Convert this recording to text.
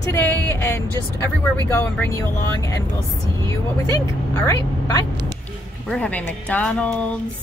Today and just everywhere we go and bring you along, and we'll see what we think. All right, bye. We're having McDonald's.